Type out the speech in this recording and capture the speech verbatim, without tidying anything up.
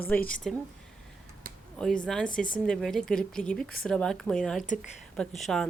İçtim. O yüzden sesim de böyle gripli gibi, kusura bakmayın artık. Bakın şu an.